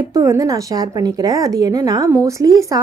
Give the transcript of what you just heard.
Tip வந்து நான் share பண்ணிக்கிறேன். அது என்னென்னா, மோஸ்ட்லி